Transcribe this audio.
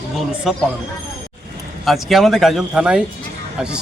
দোল উৎসব পালন করি। আজকে আমাদের গাজল থানায়।